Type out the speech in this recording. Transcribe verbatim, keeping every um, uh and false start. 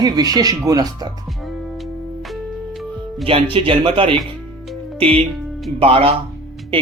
विशेष गुण असतात. ज्यांची जन्मतारीख तीन बारा.